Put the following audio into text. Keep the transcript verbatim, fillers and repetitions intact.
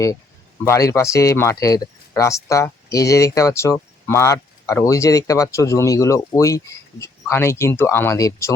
বাড়ির পাশে মাঠের রাস্তা, এই যে দেখতে পাচ্ছ মাঠ, আর ওই যে দেখতে পাচ্ছ জমিগুলো, ওইখানেই কিন্তু আমাদের জমি।